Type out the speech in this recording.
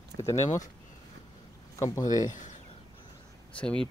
Que tenemos, campos de 6.000.